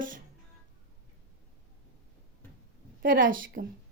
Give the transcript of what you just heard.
Ver aşkım.